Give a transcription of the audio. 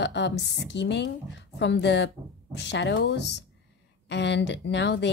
scheming from the shadows, and now